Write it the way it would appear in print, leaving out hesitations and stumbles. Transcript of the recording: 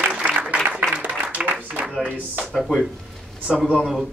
Очень интерактивный подход всегда и с такой, самое главное, вот.